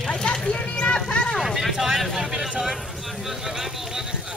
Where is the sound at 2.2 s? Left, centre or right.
Centre.